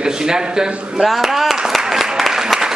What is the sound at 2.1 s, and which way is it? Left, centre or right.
Applause, centre.